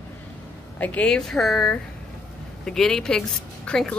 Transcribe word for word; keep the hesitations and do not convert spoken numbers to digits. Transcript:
I gave her the guinea pig's crinkly.